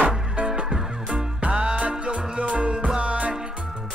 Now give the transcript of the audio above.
I don't know why.